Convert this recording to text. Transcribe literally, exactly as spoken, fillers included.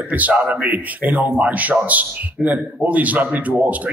Piss out of me in all my shots. And then all these lovely dwarves go,